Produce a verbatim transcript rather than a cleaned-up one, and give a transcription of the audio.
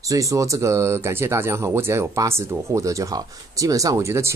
所以说这个感谢大家哈，我只要有八十朵获得就好。基本上我觉得。